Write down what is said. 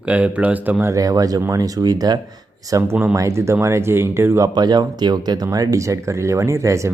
Plus તમારે રહેવા જમવાની સુવિધા, સંપૂર્ણ માહિતી તમારે જે ઇન્ટરવ્યૂ આપવા જાઓ તે વખતે તમારે ડિસાઇડ કરી લેવાની રહેશે.